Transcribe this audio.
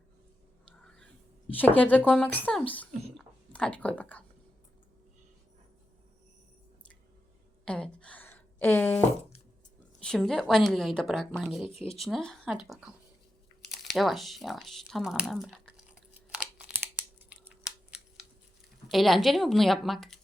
Şekeri de koymak ister misin? Hadi koy bakalım. Evet. Şimdi vanilyayı da bırakman gerekiyor içine. Hadi bakalım. Yavaş yavaş tamamen bırak. Eğlenceli mi bunu yapmak?